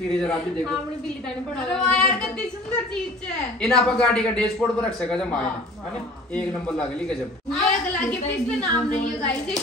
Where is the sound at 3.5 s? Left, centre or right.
Centre.